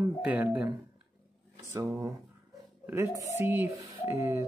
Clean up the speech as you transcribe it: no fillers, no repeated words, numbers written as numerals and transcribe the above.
Compare them. So let's see if